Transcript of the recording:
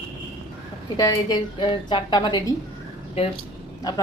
এটা এই যে চাটটা আমার রেডি। আপনার।